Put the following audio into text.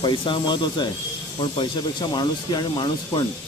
पैसा हा महत्त्वाचा आहे, पण पैशापेक्षा माणुसकी आणि माणूसपण.